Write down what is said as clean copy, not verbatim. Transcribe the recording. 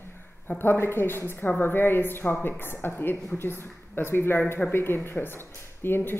Her publications cover various topics, which is, as we've learned, her big interest, the